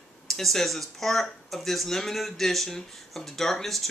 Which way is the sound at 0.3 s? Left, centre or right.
Centre.